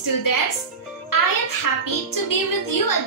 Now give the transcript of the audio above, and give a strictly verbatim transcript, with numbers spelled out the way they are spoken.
Students, I am happy to be with you again.